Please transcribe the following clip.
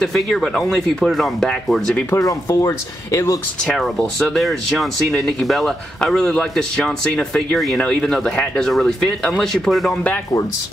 The figure, but only if you put it on backwards. If you put it on forwards, it looks terrible. So there's John Cena and Nikki Bella. I really like this John Cena figure, you know, even though the hat doesn't really fit, unless you put it on backwards.